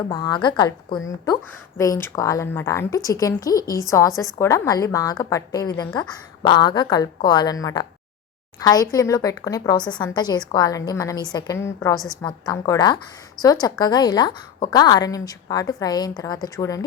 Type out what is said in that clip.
బాగా కలుపుకుంటూ వేయించుకోవాలన్నమాట. అంటే చికెన్కి ఈ సాసెస్ కూడా మళ్ళీ బాగా పట్టే విధంగా బాగా కలుపుకోవాలన్నమాట. హై ఫ్లేమ్లో పెట్టుకునే ప్రాసెస్ అంతా చేసుకోవాలండి మనం ఈ సెకండ్ ప్రాసెస్ మొత్తం కూడా. సో చక్కగా ఇలా ఒక అర నిమిషం పాటు ఫ్రై అయిన తర్వాత చూడండి.